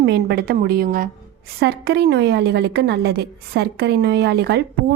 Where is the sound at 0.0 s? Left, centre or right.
Right.